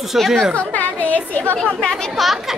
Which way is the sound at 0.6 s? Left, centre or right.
Left.